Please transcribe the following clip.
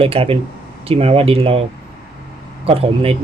เลยกลายเป็นที่มาว่าดินเรา ก็ถมใน